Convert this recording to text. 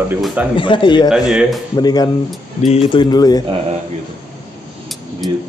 Di hutan gimana ceritanya ya? Mendingan diituin dulu ya. Gitu. Gitu.